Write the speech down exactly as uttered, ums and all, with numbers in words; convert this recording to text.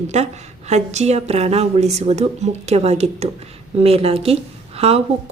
ಅಜ್ಜಿಯ ಪ್ರಾಣ ಉಳಿಸುವುದು ಮುಖ್ಯವಾಗಿತ್ತು. ಮೇಲಾಗಿ ಹಾವು.